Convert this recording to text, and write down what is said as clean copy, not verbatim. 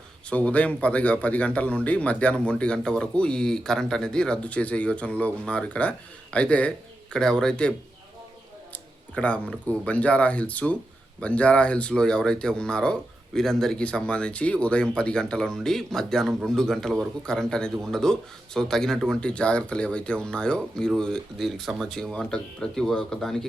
So ఉదయం 10 గంటల నుండి మధ్యాహ్నం 1 గంట వరకు ఈ కరెంట్ అనేది రద్దు చేసే యోచనలో ఉన్నారు ఇక్కడ. అయితే ఇక్కడ ఎవరైతే ఇక్కడ మనకు బంజారా హిల్స్లో ఎవరైతే ఉన్నారో వీరందరికీ సంబంధించి ఉదయం 10 గంటల నుండి మధ్యాహ్నం 2 గంటల వరకు కరెంట్ అనేది ఉండదు. సో తగినటువంటి జాగ్రత్తలు ఏవైతే ఉన్నాయో మీరు దీనికి సంబంధించి వంట ప్రతి ఒక్క దానికి.